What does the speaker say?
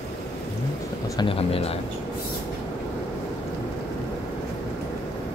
236还没来。